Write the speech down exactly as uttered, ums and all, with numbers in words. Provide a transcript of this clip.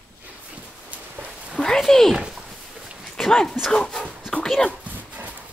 Where are they? Come on, let's go. Let's go get them.